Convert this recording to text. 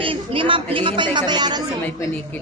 Lima pa yung babayaran mo. Sa may Paniqui.